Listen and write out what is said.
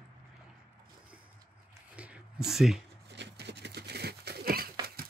Let's see.